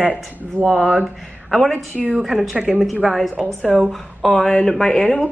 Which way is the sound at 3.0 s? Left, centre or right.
Centre.